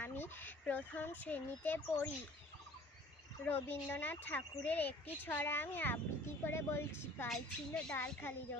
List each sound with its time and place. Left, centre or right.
0.0 s a sound: left
1.2 s speech: left
3.4 s speech: left
7.2 s a woman's voice: centre